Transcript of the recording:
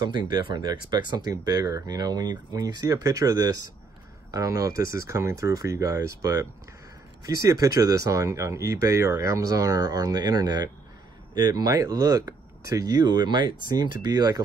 Something different. They expect something bigger. You know, when you see a picture of this, I don't know if this is coming through for you guys, but if you see a picture of this on eBay or Amazon or on the internet, it might look to you, it might seem to be like a